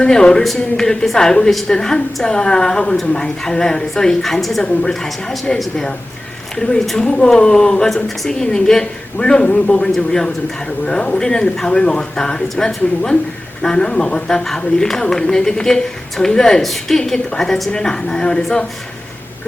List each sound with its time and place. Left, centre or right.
0.0 s a man's voice: centre
1.7 s speech: centre
4.6 s a woman's voice: centre
4.9 s a man's voice: centre